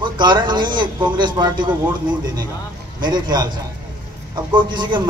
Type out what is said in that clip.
कोई कारण नहीं है कांग्रेस पार्टी को वोट नहीं देने का मेरे ख्याल से। अब कोई किसी के।